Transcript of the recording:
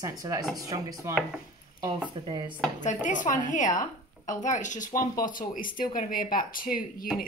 So that is the strongest one of the beers that So this one here, although it's just one bottle, is still going to be about 2 units.